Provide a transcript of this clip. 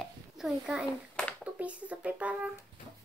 So I got in two pieces of paper.